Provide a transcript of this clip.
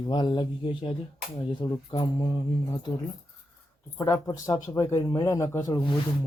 વાર લાગી ગઈ છે આજે. આજે થોડુંક કામ હતું એટલે તો ફટાફટ સાફ સફાઈ કરીને મળ્યા, નકર થોડુંક મોઢું.